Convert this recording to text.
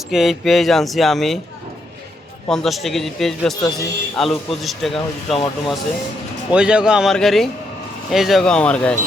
আজকে এই পেঁয়াজ আনছি আমি 50 টাকা কেজি পেঁয়াজ বেচতেছি, আলু 25 টাকা, ওই যে টমেটো আছে। ওই জায়গা আমার গাড়ি, এই জায়গা আমার গাড়ি।